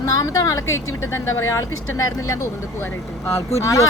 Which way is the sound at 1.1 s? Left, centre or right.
Left.